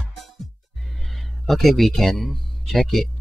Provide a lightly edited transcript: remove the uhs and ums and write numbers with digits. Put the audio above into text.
Okay, we can check it.